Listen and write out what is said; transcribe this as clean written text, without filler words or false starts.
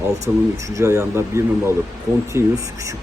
Altının 3. ayağında 1 numaralı Continuous küçük.